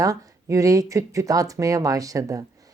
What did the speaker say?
yüreği küt küt atmaya başladı.